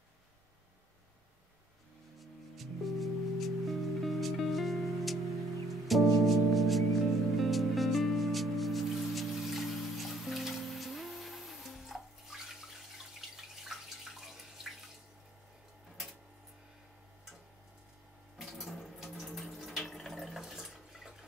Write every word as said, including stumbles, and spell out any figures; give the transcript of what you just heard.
(no speech)